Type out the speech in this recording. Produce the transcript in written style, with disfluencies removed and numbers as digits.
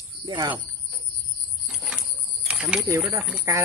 Biết không? Cái muối tiêu đó đó không có cay.